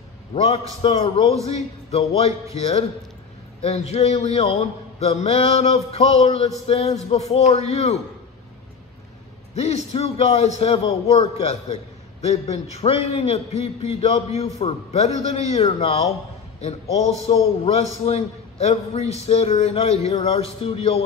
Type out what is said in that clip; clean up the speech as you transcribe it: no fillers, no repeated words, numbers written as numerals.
Rockstar Rosie, the white kid, and Jay Leone, the man of color that stands before you. These two guys have a work ethic. They've been training at PPW for better than a year now, and also wrestling every Saturday night here at our studio.